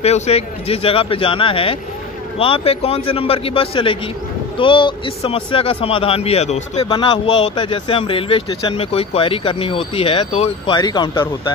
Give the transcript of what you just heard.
पे उसे जिस जगह पे जाना है वहाँ पे कौन से नंबर की बस चलेगी। तो इस समस्या का समाधान भी है दोस्तों। पे बना हुआ होता है, जैसे हम रेलवे स्टेशन में कोई क्वारी करनी होती है तो क्वारी काउंटर होता